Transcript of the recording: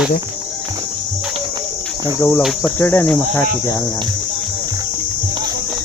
કારણ કે ઓલા ઉપર ચડ્યા ને એમાં થાકી ગયા હાલ.